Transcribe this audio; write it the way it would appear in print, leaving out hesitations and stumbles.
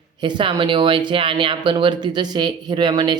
हे 6 मणी ओवायचे आणि आपण वरती जसे हिरव्या मण्याचे.